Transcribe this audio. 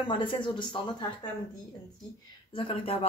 Maar dit zijn zo de standaard haarklemmen, die en die. Dus dan kan ik daar wel.